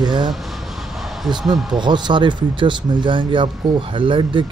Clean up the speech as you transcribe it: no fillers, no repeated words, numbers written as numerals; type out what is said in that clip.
है। इसमें बहुत सारे फीचर्स मिल जाएंगे आपको। हेडलाइट देखिए।